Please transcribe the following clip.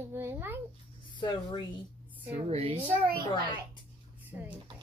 Cerebrite. Cerebrite.